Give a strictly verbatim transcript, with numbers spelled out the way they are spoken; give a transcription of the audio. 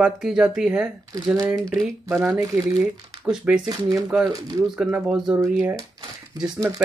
बात की जाती है तो जनरल एंट्री बनाने के लिए कुछ बेसिक नियम का यूज़ करना बहुत ज़रूरी है, जिसमें।